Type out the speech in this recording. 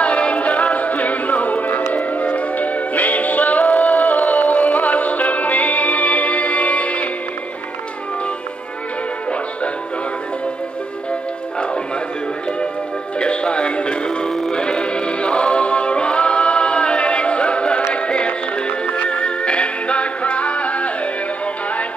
Just to know it means so much to me. What's that, darling? How am I doing? Guess I'm doing all right, except I can't sleep and I cry all night.